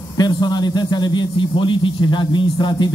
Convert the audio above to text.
Personalități ale vieții politice și administrative.